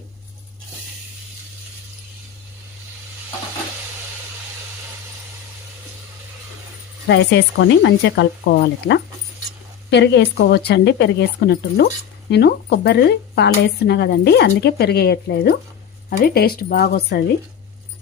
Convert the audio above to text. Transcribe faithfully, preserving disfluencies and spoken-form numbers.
Rice వేసుకొని మంచిగా కలుపుకోవాలి. ఇట్లా పెరుగు వేసుకోవచ్చండి. పెరుగు వేసుకున్నట్టు నేను కొబ్బరి పాలు వేస్తున్నా కదండి, అందుకే పెరుగు వేయట్లేదు. అది టేస్ట్ బాగా వస్తుంది.